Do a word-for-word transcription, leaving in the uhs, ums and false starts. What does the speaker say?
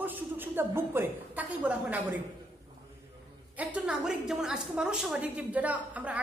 সুযোগ সুবিধা ভোগ করে তাকেই বলা হয় নাগরিক। একজন নাগরিক যেমন আজকে মানুষ সামাজিক জীব, যেটা আমরা।